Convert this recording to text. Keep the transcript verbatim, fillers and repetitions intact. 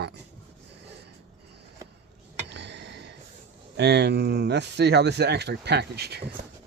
And let's see how this is actually packaged.